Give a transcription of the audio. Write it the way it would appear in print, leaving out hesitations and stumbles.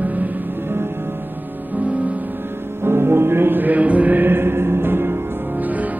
Como yo te amé.